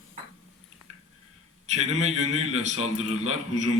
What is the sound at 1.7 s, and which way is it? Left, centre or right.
A man's voice, centre.